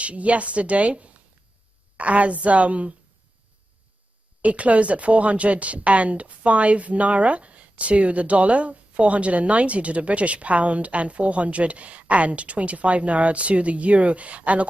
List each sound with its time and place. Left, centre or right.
0.0 s speech: right
4.4 s speech: right